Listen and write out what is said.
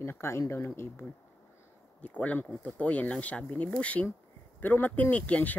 Kinakain daw ng ibon. Di ko alam kung totoo yan lang sabi ni Busing. Pero matinik yan siya.